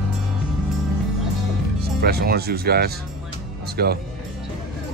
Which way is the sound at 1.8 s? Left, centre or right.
Right.